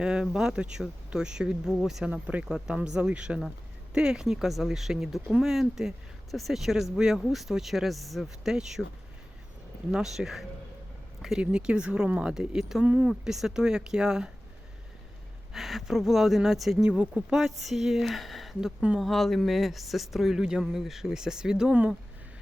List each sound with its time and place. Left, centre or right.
0.0 s speech: centre
2.0 s speech: centre
9.9 s speech: centre
12.8 s speech: right
13.2 s speech: centre
15.5 s speech: centre
16.9 s speech: centre